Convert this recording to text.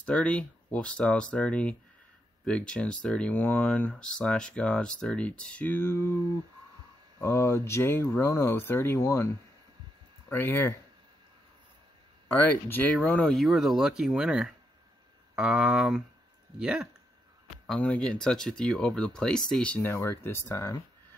30, Wolf Styles 30, Big Chin's 31, Slash Gods 32, J Rono 31, right here. All right, J Rono, you are the lucky winner. Yeah, I'm gonna get in touch with you over the PlayStation Network this time.